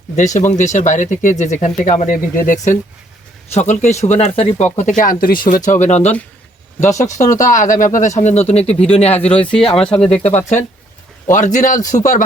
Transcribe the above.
দেশ এবং দেশের বাইরে থেকে যে যেখান থেকে আমার এই ভিডিও দেখছেন সকলকে শুভ নার্সারির পক্ষ থেকে আন্তরিক শুভেচ্ছা অভিনন্দন। দর্শক শ্রোতা, আজ আমি আপনাদের সামনে নতুন একটি ভিডিও নিয়ে হাজির হয়েছি। আমার সামনে দেখতে পাচ্ছেন অরিজিনাল সুপার।